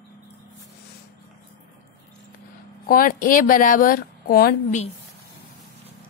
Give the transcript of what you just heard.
કોણ એ બરાબર કોણ બી.